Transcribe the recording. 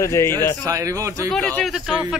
Either. We won't do We're going to do the golf.